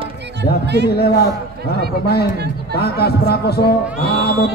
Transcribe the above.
Dan kini lewat pemain Tangkas Prakoso, namun.